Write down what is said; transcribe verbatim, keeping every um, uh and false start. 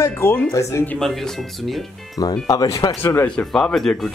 Grund. Weiß irgendjemand, wie das funktioniert? Nein. Aber ich weiß schon, welche Farbe dir gut